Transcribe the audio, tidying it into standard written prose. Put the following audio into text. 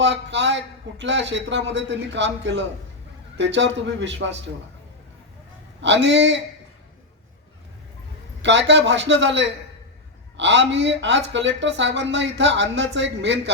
काय कुठल्या क्षेत्रामध्ये त्यांनी काम केलं त्याच्यावर तुम्ही विश्वास ठेवा. आणि काय काय भाषणं झाले, आम्ही आज कलेक्टर साहेबांना इथं आणण्याचं एक मेन कारण.